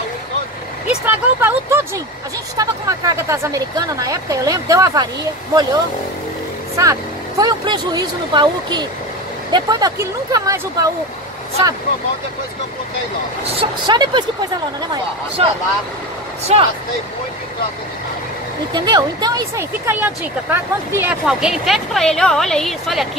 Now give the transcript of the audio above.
Estragou o baú todinho. A gente estava com uma carga das americanas na época, eu lembro, deu avaria, molhou, sabe? Foi um prejuízo no baú que depois daquilo nunca mais o baú, sabe? Ficou bom depois que eu botei lona. Só depois que pôs a lona, né, mãe? Só. Lá. Só. Gastei muito e troca de nada. Entendeu? Então é isso aí, fica aí a dica, tá? Quando vier com alguém, pede pra ele, ó, olha isso, olha aquilo.